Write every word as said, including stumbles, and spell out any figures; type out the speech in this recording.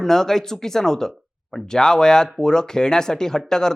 काही चुकीचं नव्हतं, पण ज्या वयात पोरं खेळण्यासाठी हट्ट करतात.